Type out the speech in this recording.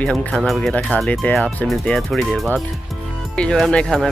हम खाना वगैरह खा लेते हैं, आपसे मिलते हैं थोड़ी देर बाद। जो है हमने खाना।